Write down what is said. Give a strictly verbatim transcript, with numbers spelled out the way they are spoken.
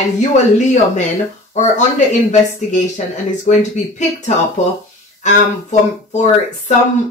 And you, a Leo man, are under investigation and is going to be picked up um, from for some.